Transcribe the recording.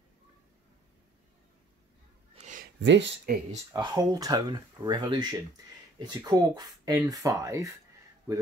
This is a Hotone Revolution. It's a Korg N5 with a